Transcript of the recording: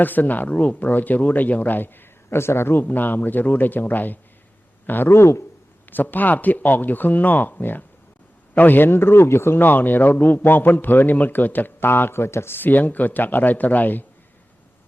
ลักษณะรูปเราจะรู้ได้อย่างไร ลักษณะรูปนามเราจะรู้ได้อย่างไร รูปสภาพที่ออกอยู่ข้างนอกเนี่ย เราเห็นรูปอยู่ข้างนอกเนี่ยเราดูมองเผินๆนี่มันเกิดจากตาเกิดจากเสียงเกิดจากอะไรต่ออะไร